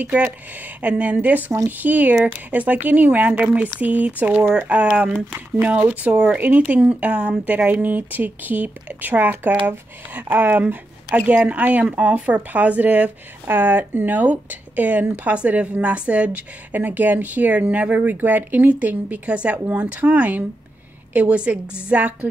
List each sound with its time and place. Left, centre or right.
0.0 s speech: right
6.1 s speech: centre
6.4 s speech: right